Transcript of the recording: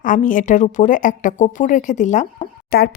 আমি এটার উপরে একটা কর্পূর রেখে দিলাম। তারপর।